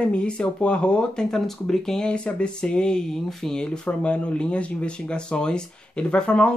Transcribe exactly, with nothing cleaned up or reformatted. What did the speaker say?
Premissa é o Poirot tentando descobrir quem é esse A B C e, enfim, ele formando linhas de investigações. Ele vai formar um